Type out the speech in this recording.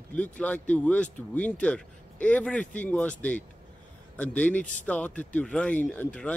It looked like the worst winter. Everything was dead. And then it started to rain and rain.